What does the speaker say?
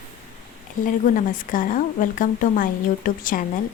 ಎಲ್ಲರಿಗೂ ನಮಸ್ಕಾರ. Welcome to my YouTube channel.